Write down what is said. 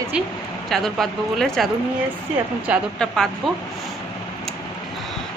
চাদর পাতবো বলে চাদর নিয়ে এসেছি, এখন চাদরটা পাতবো।